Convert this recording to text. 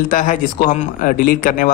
मिलता है जिसको हम डिलीट करने वाले।